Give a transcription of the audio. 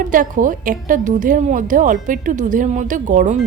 দেখো একটা দুধের মধ্যে, অল্প একটু দুধের মধ্যে গরম